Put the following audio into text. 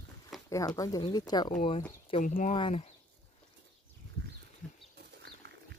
Thì họ có những cái chậu trồng hoa này.